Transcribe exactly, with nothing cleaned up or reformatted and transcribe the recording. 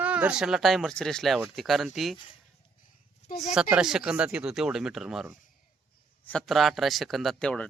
दर्शनला टायमरची race लय आवडते, कारण ती सतरा सेकंदात येतो तेवढं मीटर मारून, सतरा अठरा सेकंदात तेवढा.